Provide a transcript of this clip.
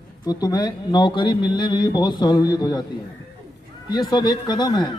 तो तुम्हें नौकरी मिलने में भी बहुत सहूलियत हो जाती है। ये सब एक कदम है।